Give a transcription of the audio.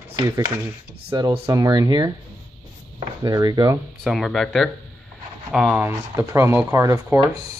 See if it can settle somewhere in here. There we go, somewhere back there. The promo card, of course.